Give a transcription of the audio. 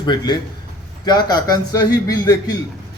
भेटले. त्या काकांचंही बिल देखील.